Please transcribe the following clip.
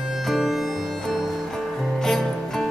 (no speech)